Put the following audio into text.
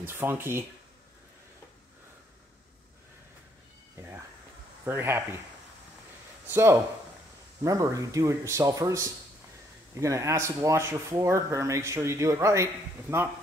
It's funky. Yeah, very happy. So, remember, you do-it-yourselfers, you're gonna acid wash your floor, better make sure you do it right. If not,